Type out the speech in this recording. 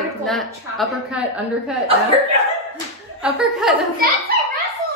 Not uppercut, undercut. No? Uppercut. That's a wrestling.